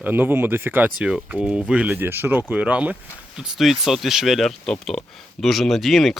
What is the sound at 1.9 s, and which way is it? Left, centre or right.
Speech, right.